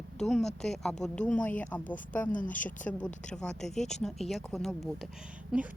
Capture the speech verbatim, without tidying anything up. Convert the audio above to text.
Думати або думає, або впевнена, що це буде тривати вічно і як воно буде. Ніхто.